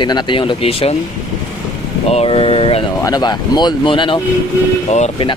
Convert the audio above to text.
Tingnan natin yung location or ano ba, mall muna, no? Or